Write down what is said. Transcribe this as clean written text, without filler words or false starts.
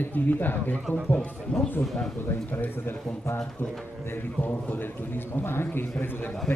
Attività che è composta non soltanto da imprese del comparto del diporto, del turismo, ma anche imprese della